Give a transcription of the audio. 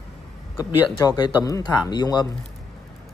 Cấp điện cho cái tấm thảm ion âm.